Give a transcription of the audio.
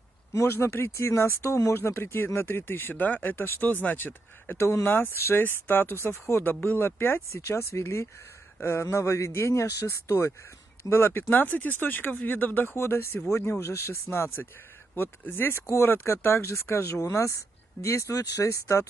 Можно прийти на 100, можно прийти на 3000, да? Это что значит? Это у нас 6 статусов входа. Было 5, сейчас ввели нововведение 6. Было 15 источников видов дохода, сегодня уже 16. Вот здесь коротко также скажу. У нас действует 6 статусов.